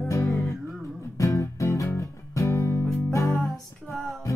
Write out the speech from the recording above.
With past love.